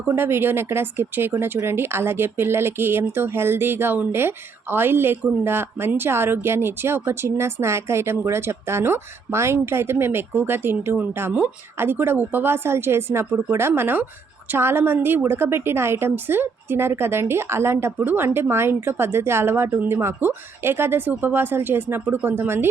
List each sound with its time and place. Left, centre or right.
0.1 s speech: right